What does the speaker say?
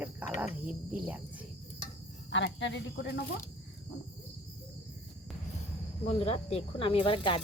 Colour heavy লাগছে। আর একটা ready করে নেবো। বন্ধুরা দেখুন, আমি এবার গাজর।